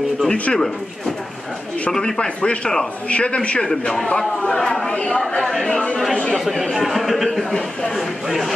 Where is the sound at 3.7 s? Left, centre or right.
Centre.